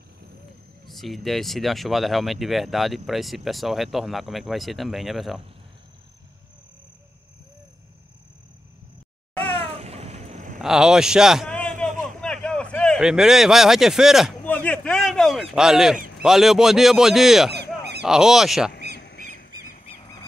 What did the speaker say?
Se der uma chuvada realmente de verdade, para esse pessoal retornar, como é que vai ser também, né, pessoal? A rocha! Primeiro aí, vai ter feira? Bom dia, tem, meu amigo. Valeu, valeu, bom dia, bom dia. A rocha.